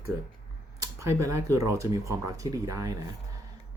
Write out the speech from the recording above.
เกิด ไพ่ใบแรกคือเราจะมีความรักที่ดีได้นะ